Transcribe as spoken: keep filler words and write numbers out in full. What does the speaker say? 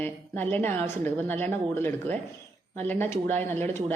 നല്ലെണ്ണ ആവശ്യമുണ്ട്. അപ്പം നല്ലെണ്ണ കൂടുതൽ എടുക്കുവേ. നല്ലെണ്ണ ചൂടായി നല്ലോണം ചൂടായി.